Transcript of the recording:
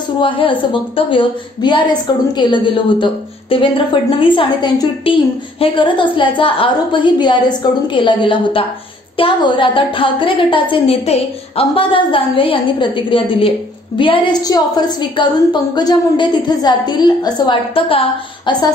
सुरू आहे असं वक्तव्य BRS कडून केलं गेलं होतं. देवेंद्र फडणवीस आणि त्यांची टीम हे करत असल्याचा आरोपही BRS कडून केला गेला होता. त्यावर आता ठाकरे गटाचे नेते अंबादास दानवे यांनी प्रतिक्रिया दिली आहे. BRSची ऑफर स्वीकारून पंकजा मुंडे तिथे जातील असं वाटतं का, असा